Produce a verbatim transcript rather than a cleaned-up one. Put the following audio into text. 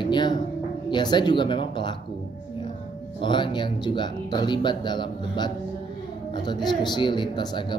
Ya, saya juga memang pelaku, ya, orang yang juga terlibat dalam debat atau diskusi lintas agama.